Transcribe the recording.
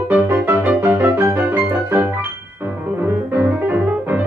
(no speech)